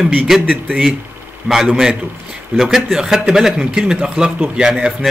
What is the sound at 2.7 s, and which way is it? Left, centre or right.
Speech, centre.